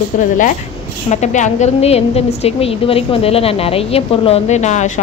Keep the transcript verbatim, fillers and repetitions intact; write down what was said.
கொடுக்குறதில்ல. மற்றபடி அங்கேருந்து எந்த மிஸ்டேக்குமே இது வரைக்கும் வந்ததில்ல. நான் நிறைய பொருளை வந்து நான்.